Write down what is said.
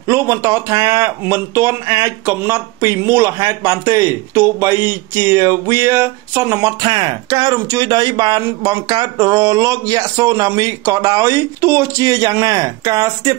លោកបន្តថាមិនទាន់អាចកំណត់ពីមូលហេតុបានទេទោះបីជាវាសន្មតថាការរំជួយដីបានបង្កើតរលកយក្សស៊ូណាមីក៏ដោយទោះជាយ៉ាងណាការស្ទាប។